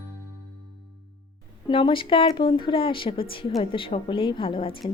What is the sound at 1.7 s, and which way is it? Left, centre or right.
Speech, left.